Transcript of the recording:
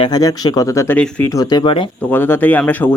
দেখা যাক সে কত তাড়াতাড়ি ফিট হতে পারে, তো কত তাড়াতাড়ি আমরা সবুজ।